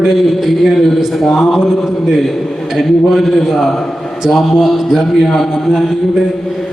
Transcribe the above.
ഇങ്ങനെ ഒരു സ്ഥാപനത്തിന്റെ അനിവാര്യത ജാമിയ മന്നാനിയുടെ.